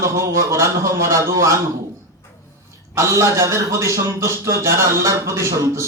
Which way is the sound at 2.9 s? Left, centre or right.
Right.